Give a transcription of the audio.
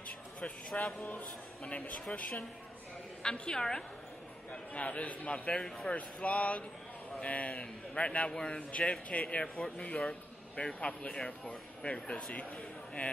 Chris Travels. My name is Christian. I'm Kiara. Now this is my very first vlog, and right now we're in JFK Airport, New York. Very popular airport, very busy. And